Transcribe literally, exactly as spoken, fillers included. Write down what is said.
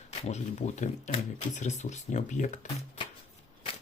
Можуть бути е, якісь ресурсні об'єкти.